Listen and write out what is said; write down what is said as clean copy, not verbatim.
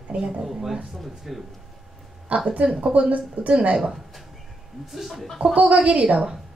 ありがとうございます。あ、ここ映んないわ。ここがギリだわ。